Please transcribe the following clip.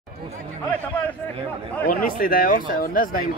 On misli da je offside, on ne znaju.